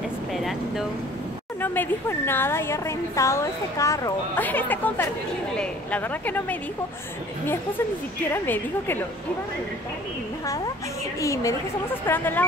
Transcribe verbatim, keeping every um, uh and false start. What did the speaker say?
Esperando. No me dijo nada y ha rentado ese carro, este convertible. La verdad que no me dijo, mi esposo ni siquiera me dijo que lo iba a rentar ni nada. Y me dijo, estamos esperando el auto.